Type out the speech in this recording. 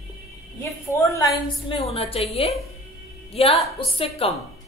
ये 4 लाइंस में होना चाहिए या उससे कम।